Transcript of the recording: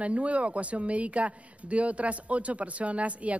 Una nueva evacuación médica de otras 8 personas y